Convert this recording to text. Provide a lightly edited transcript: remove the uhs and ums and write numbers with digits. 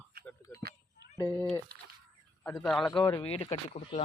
அதுக்கு அழகாக ஒரு வீடு கட்டி கொடுக்கலாம்.